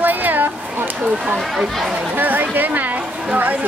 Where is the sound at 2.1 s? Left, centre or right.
Right.